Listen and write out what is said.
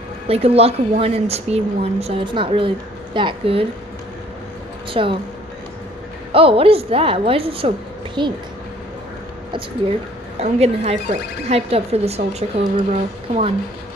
Like luck 1 and speed 1, so it's not really that good. So, oh, what is that? Why is it so pink? That's weird. I'm getting hyped up for this Ultra Clover, bro. Come on.